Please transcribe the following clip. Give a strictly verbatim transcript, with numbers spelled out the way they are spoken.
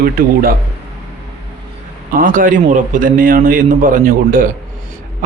വിട്ടുകൂടാ, ആ കാര്യം ഉറപ്പ് തന്നെയാണ് എന്ന് പറഞ്ഞുകൊണ്ട്.